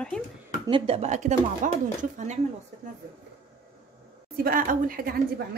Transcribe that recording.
الرحيم. نبدا بقى كده مع بعض ونشوف هنعمل وصفتنا إزاي. دي بقى أول حاجة عندي بعملها.